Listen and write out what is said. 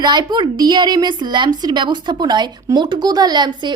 রায়পুর ডিআরএমএস ল্যাম্পসের ব্যবস্থাপনায় মোটগোদা ল্যাম্পসে